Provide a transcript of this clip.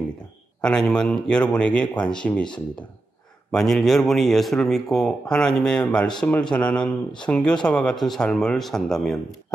하나님은 여러분에게 관심이 있습니다. 만일 여러분이 예수를 믿고 하나님의 말씀을 전하는 선교사와 같은 삶을 산다면.